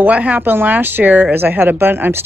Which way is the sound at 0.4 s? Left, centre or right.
Right.